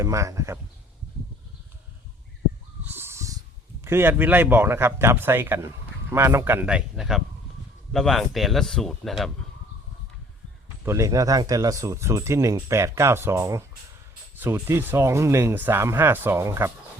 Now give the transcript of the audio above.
มานะครับ คือแอดวิไลบอกนะครับ จับใส่กันมาน้ำกันได้นะครับ ระหว่างแต่ละสูตรนะครับ ตัวเลขแนวทางแต่ละสูตรสูตรที่ 1892 สูตรที่ 21352 ครับ